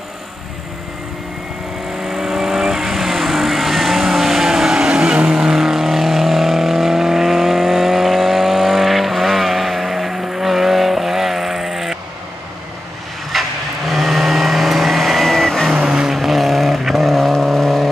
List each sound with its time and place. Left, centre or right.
2.0 s vehicle: centre
4.7 s vehicle: right; by 12.0 s centre
13.3 s vehicle: centre
15.7 s vehicle: centre
16.2 s vehicle: centre